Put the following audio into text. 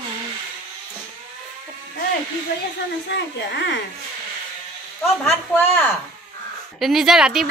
কি কৰি আছা নাচা কিয়? অ, ভাত খোৱা। নিজে ৰাতি।